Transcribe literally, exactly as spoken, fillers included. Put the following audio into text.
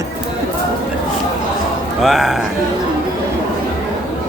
와.